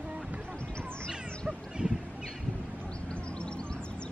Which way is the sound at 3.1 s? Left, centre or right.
Left.